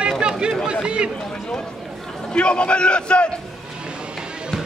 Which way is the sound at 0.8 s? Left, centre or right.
Right.